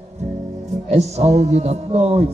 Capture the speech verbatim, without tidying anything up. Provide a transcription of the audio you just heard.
En zal je dat nooit.